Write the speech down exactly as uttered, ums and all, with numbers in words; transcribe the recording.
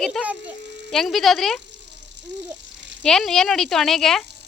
ಹೆಂಗ್ ಬಿದ್ದೋದ್ರಿ? ಏನು ಏನು ಹೊಡೀತು ಹಣೆಗೆ?